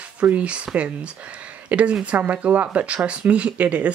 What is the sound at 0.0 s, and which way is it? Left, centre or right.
Speech, right.